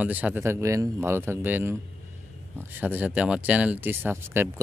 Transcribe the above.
আমাদের সাথে থাকবেন, ভালো থাকবেন। সাথে সাথে আমার চ্যানেলটি সাবস্ক্রাইব।